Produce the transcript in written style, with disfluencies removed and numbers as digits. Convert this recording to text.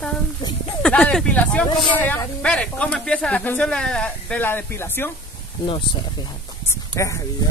La depilación, ¿cómo se llama? Pere, ¿cómo empieza la canción de la depilación? No sé, fíjate.